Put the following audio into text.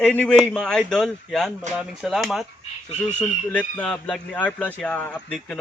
Anyway, mga idol, yan, maraming salamat. Sa susunod ulit na vlog ni R Plus, i-update ko.